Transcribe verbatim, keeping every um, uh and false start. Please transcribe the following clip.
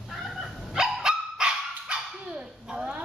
Good boy.